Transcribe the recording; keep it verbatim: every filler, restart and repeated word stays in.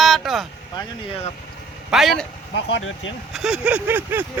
ด ปลาอยู่นี่ครับ ไปอยู่นี่ ปลาคอเดือดเฉียง.